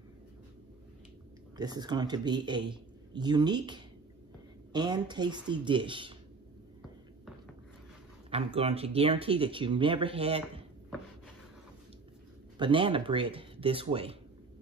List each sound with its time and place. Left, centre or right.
1.6 s a man's voice: centre
8.3 s speech: right
12.5 s speech: centre